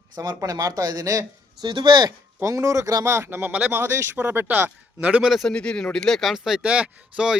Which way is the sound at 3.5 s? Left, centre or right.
Centre.